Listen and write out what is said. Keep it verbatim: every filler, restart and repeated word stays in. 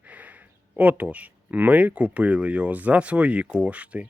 Отож, ми купили його за свої кошти.